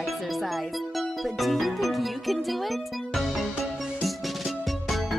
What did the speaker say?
Exercise. But do you think you can do it?